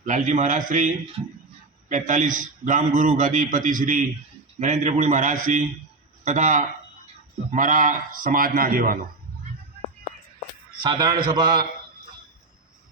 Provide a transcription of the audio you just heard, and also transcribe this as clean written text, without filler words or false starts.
લાલજી મહારાજ શ્રી, 45 ગામ ગુરુ ગાદીપતિ શ્રી નરેન્દ્રપુરી મહારાજ શ્રી તથા મારા સમાજના આગેવાનો, સાધારણ સભા.